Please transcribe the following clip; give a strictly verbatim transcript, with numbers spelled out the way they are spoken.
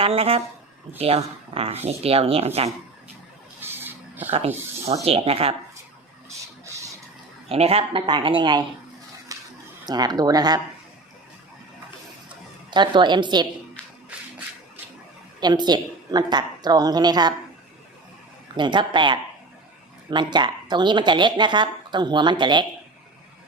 กันนะครับ เกลียว อ่า นี่เกลียวอย่างนี้เหมือนกัน แล้วก็เป็นหัวเกตนะครับ เห็นไหมครับ มันต่างกันยังไง นะครับ ดูนะครับ เจ้าตัว เอ็ม สิบ เอ็ม สิบ มันตัดตรงใช่ไหมครับหนึ่งทับแปด มันจะตรงนี้มันจะเล็กนะครับ ตรงหัวมันจะเล็ก